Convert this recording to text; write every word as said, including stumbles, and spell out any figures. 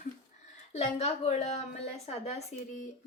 ಲಂಗಾಗಳು, ಆಮೇಲೆ ಸಾದಾ ಸೀರೆ.